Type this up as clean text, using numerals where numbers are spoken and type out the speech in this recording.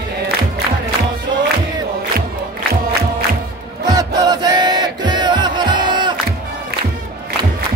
かっ飛ばせ桑原。